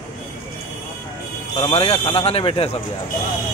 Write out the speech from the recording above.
और हमारे यहाँ खाना खाने बैठे हैं सब यार।